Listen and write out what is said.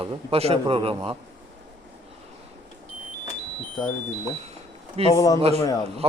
Başka İptal programa al. İptal edildi. Havalandırmayı aldım.